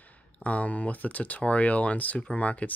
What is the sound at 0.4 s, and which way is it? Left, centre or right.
Speech, left.